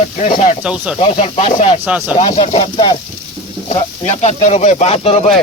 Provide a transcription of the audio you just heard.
63. 64. 64, 65. 66. 66, 70, 71 रुपये, 72 रुपये.